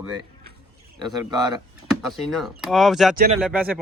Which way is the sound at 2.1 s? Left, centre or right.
Centre.